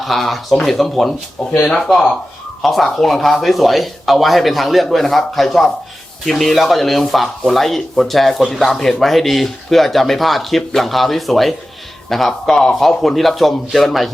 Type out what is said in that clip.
คาสมเหตุสมผล โอเคนะครับก็ขอฝากโครงหลังคาสวยๆเอาไว้ให้เป็นทางเลือกด้วยนะครับ ใครชอบคลิปนี้แล้วก็อย่าลืมฝากกดไลค์กดแชร์กดติดตามเพจไว้ให้ดี เพื่อจะไม่พลาดคลิปหลังคาสวยๆ นะครับ ก็ขอบคุณที่รับชมเจอกันใหม่